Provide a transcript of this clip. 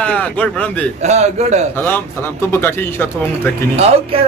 گڑ منم دے۔ ہاں، گڑ۔ سلام، سلام۔ تو بگاٹی انشاءالله تو متکنی۔ او۔